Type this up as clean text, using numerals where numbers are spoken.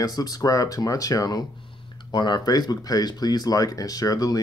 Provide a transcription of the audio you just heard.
And subscribe to my channel. On our Facebook page, please like and share the link.